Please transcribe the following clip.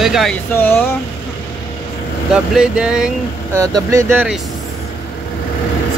Okay guys, so the bleeder is